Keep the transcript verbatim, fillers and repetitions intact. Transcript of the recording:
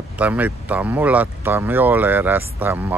Ittam, mulattam, jól éreztem.